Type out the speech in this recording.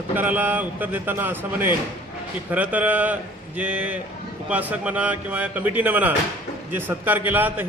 सत्काराला उत्तर देताना असं म्हणेन की खरं तर जे उपासक म्हणा किंवा या कमिटीनं म्हणा जे सत्कार केला तर.